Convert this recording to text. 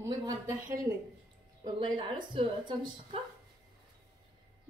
أمي بغات تضحلني والله الا عرفت تنشقى.